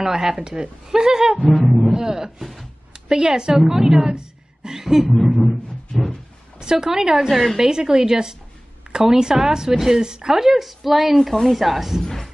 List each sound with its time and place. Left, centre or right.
0.0 s speech: centre
1.7 s speech: centre
2.0 s speech: centre
5.4 s a sound: centre
6.6 s speech: centre
7.3 s speech: centre
7.6 s speech: centre
10.3 s speech: centre
12.0 s a man's voice: centre